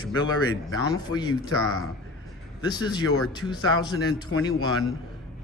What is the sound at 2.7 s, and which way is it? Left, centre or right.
A man's voice, centre.